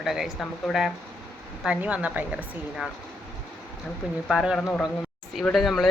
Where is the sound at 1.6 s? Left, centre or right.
Centre.